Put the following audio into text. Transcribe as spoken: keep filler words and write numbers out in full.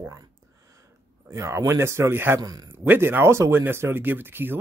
For him. You know, I wouldn't necessarily have him with it. I also wouldn't necessarily give it to Keith.